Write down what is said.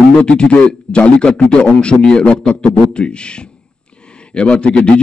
পুণ্যতিথিতে জালিকাট্টুতে অংশ নিয়ে রক্তাক্ত 32। এবার থেকে।